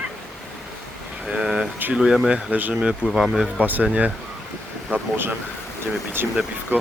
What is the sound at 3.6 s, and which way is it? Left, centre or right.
Speech, right.